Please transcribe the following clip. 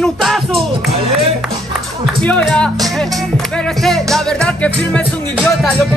Minutazo. Piola, pero la verdad que Firme es un idiota. Lo que